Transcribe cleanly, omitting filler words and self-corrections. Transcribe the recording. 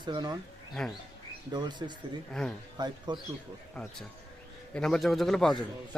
71 663 5424। আচ্ছা, এই নাম্বার যোগাযোগ করলে পাওয়া যাবে।